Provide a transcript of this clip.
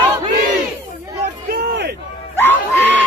Peace! What's good?